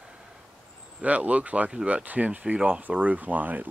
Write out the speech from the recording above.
That looks like it's about 10 feet off the roof line at